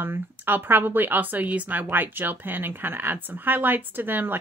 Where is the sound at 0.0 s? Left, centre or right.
Right.